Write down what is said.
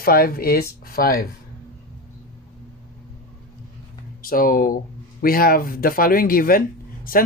5 is 5. So we have the following given.